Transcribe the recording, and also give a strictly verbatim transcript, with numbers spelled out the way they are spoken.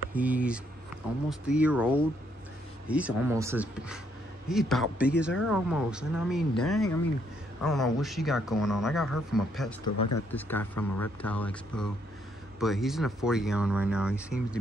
He's almost a year old. He's almost as, he's about big as her almost. And I mean, dang, I mean, I don't know what she got going on. I got her from a pet store. I got this guy from a reptile expo. But he's in a forty gallon right now. He seems to